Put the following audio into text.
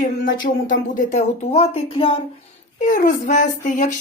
На чому там будете готувати кляр, і розвести. Якщо